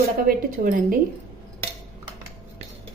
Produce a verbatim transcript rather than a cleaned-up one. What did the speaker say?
ఉడకబెట్టి చూడండి.